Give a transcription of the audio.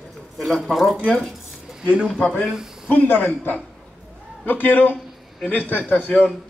En las parroquias tiene un papel fundamental. Yo quiero, en esta estación